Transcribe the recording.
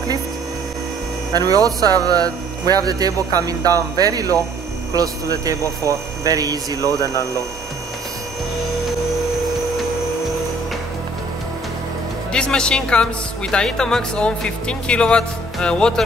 Forklift, and we also have the table coming down very low, close to the table for very easy load and unload. This machine comes with a Italmac own 15 kilowatt water